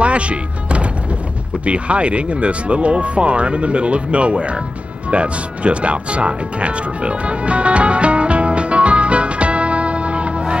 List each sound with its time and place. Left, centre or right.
0.0 s music: right
1.7 s speech: right
5.1 s music: right